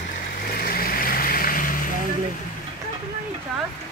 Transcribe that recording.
La engleză. Aici.